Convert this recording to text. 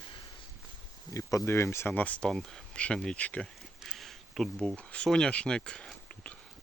І подивимося на стан пшенички. Тут був соняшник, тут.